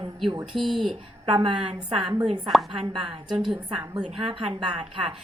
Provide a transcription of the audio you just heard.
อยู่ที่ประมาณ 33,000 บาท จนถึง 35,000 บาทค่ะ